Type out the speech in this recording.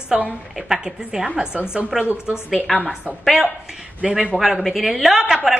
Son paquetes de Amazon, son productos de Amazon. Pero déjenme enfocar lo que me tiene loca por